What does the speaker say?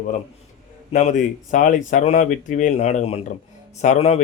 நமது சாலை சரவணா வெற்றிவேல் நாடக மன்றம். சரவணா.